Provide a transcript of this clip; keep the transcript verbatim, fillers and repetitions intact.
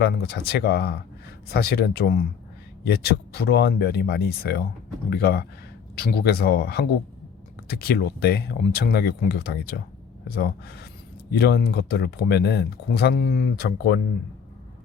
것 자체가 사실은 좀 예측 불허한 면이 많이 있어요. 우리가 중국에서 한국 특히 롯데 엄청나게 공격당했죠. 그래서 이런 것들을 보면은 공산 정권.